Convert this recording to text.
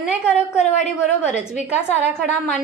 अन्यायकारक करवाढीबरोबरच विकास आराखडा.